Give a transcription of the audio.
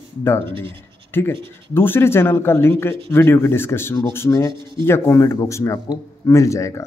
डाल दी है, ठीक है। दूसरे चैनल का लिंक वीडियो के डिस्क्रिप्शन बॉक्स में है या कमेंट बॉक्स में आपको मिल जाएगा।